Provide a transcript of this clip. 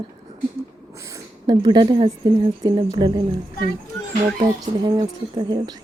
ನಾ ಬಿಡಲೇ ಹಚ್ತೀನಿ ಹಚ್ತೀನಿ, ನಾ ಬಿಡಲೇ ನಾ ಹಚ್ತೀನಿ. ಮೋಪೆ ಹಚ್ಚಿದ ಹೆಂಗೆ ಅನ್ಸ್ಲತ್ತದ ಹೇಳ್ರಿ.